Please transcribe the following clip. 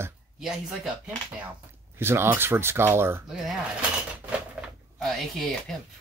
Yeah, he's like a pimp now. He's an Oxford scholar. Look at that. AKA a pimp.